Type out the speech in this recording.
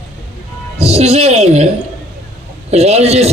सुदैवानं राज्य.